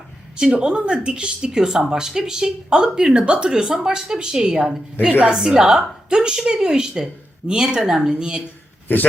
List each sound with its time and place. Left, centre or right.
0.5 s speech: centre